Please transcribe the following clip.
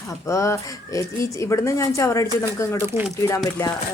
അപ്പോൾ ഇവിടുന്ന് ഞാൻ ചവറടിച്ച് നമുക്ക് അങ്ങോട്ട് കൂട്ടിയിടാൻ പറ്റില്ല.